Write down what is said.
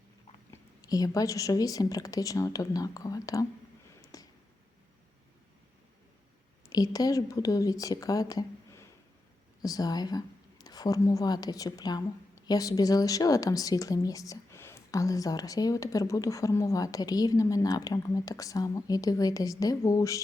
І я бачу, що відстань практично от однакова. Так? І теж буду відсікати зайве, формувати цю пляму. Я собі залишила там світле місце, але зараз я його тепер буду формувати рівними напрямками так само і дивитись, де вужче.